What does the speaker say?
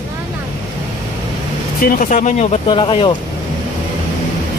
Sino kasama nyo? Ba't wala kayo?